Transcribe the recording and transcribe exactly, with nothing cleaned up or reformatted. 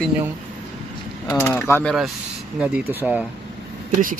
Yung uh, cameras na dito sa three sixty.